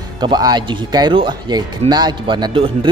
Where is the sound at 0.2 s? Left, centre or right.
Centre.